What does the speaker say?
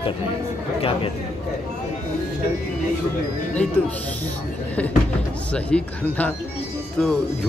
कर रहे हैं, तो क्या कहते हैं? नहीं तो सही करना तो।